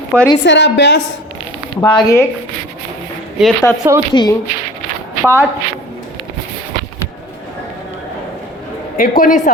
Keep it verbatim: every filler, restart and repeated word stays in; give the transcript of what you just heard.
परिसराभ्यास भाग एक, इयत्ता चौथी, पाठ एकोणीस.